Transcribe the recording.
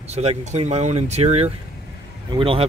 so that I can clean my own interior and we don't have